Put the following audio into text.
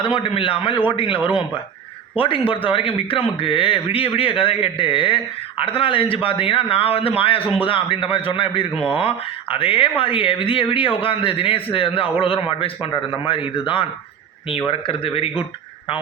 அது மட்டும் இல்லாமல் ஓட்டிங்கில் வருவோம். இப்போ ஓட்டிங் பொறுத்த வரைக்கும் விக்ரமுக்கு விடிய விடிய கதை கேட்டு அடுத்த நாள் எழுந்துச்சு பார்த்தீங்கன்னா நான் வந்து மாயா சொம்பு தான் அப்படின்ற மாதிரி சொன்னால் எப்படி இருக்குமோ அதே மாதிரியே விடிய விடிய உட்காந்து தினேஷ் வந்து அவ்வளோ தூரம் அட்வைஸ் பண்ணுறாரு. இந்த மாதிரி இதுதான் நீ வறக்கிறது வெரி குட், நான்.